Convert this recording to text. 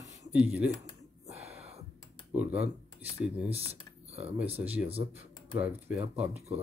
İlgili buradan istediğiniz mesajı yazıp private veya public olarak.